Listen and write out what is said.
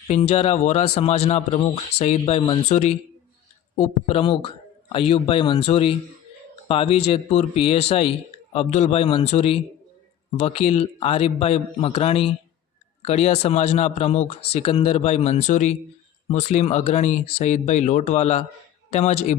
પિંજારા વોરા સમાજના પ્રમુખ સઈદભાઈ મંસૂરી, ઉપપ્રમુખ અયુબભાઈ મંસૂરી, પાવી જેતપુર પીએસઆઈ અબ્દુલભાઈ મંસૂરી, વકીલ આરીફભાઈ મકરાણી, કડિયા સમાજના પ્રમુખ સિકંદરભાઈ મંસૂરી, મુસ્લિમ અગ્રણી સઈદભાઈ લોટવાલા તેમજ.